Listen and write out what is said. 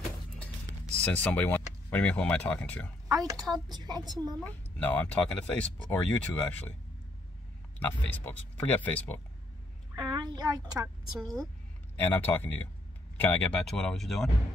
Since somebody wants... What do you mean, who am I talking to? Are you talking to Auntie Mama? No, I'm talking to Facebook, or YouTube, actually. Not Facebook. Forget Facebook. Are you talking to me? And I'm talking to you. Can I get back to what I was doing?